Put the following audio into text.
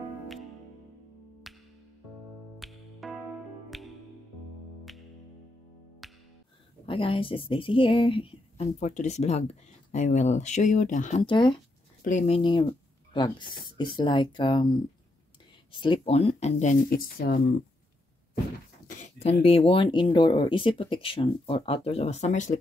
Hi guys, it's Daisy here, and for today's vlog, I will show you the Hunter Play Mini Clogs. It's like slip on, and then it's can be worn indoor or easy protection or outdoors or summer slip.